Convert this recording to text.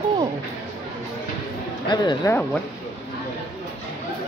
Oh, I that one.